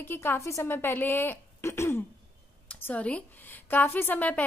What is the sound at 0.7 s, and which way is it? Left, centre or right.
Speech, left.